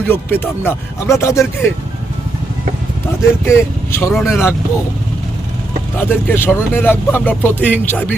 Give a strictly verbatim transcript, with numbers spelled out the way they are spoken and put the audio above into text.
সুযোগ পেতাম না। আমরা তাদেরকে তাদেরকে স্মরণে রাখবো, তাদেরকে স্মরণে রাখবো। আমরা প্রতিহিংসায়।